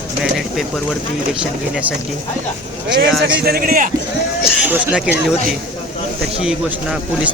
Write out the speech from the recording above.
Ballot पेपरवरती election घेण्यासाठी जी आज घोषणा केलेली होती, तर ही घोषणा पोलीस.